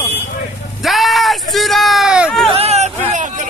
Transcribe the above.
Jai Shri Ram.